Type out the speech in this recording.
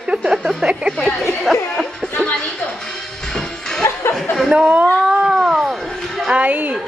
La manito. No. Ahí.